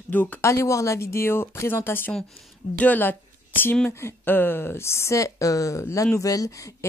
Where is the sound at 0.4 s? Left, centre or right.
Left.